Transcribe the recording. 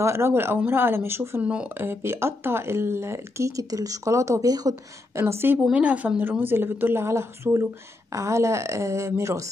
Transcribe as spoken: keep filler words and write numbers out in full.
سواء رجل أو امرأة، لما يشوف إنه بيقطع الكيكة الشوكولاتة وبياخد نصيبه منها، فمن الرموز اللي بتدل على حصوله على ميراث.